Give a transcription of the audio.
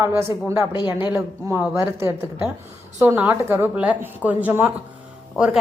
கால்வாசி பூண்டு அப்படியே எண்ணெயில் வறுத்து எடுத்துக்கிட்டேன். ஸோ நாட்டு கருவேப்பிலை கொஞ்சமாக ஒரு.